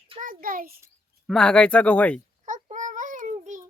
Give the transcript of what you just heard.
महागाईचा गहू आहे.